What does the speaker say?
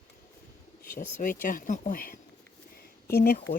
Зараз витягну. Ой. І не хочу.